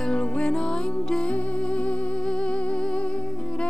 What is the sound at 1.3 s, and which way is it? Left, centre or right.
Music, left.